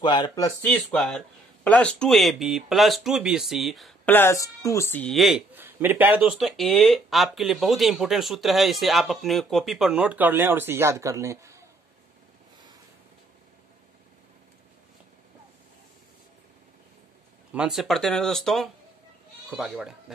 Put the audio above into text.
Square plus c square plus 2ab plus 2bc plus 2ca। मेरे प्यारे दोस्तों, ये आपके लिए बहुत ही इंपॉर्टेंट सूत्र है, इसे आप अपने कॉपी पर नोट कर लें और इसे याद कर लें। मन से पढ़ते रहें दोस्तों, खूब आगे बढ़े।